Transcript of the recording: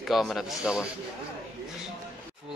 Camera bestellen.